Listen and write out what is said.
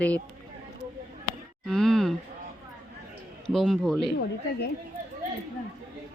Bomb Bhole.